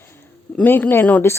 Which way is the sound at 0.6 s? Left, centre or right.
Left.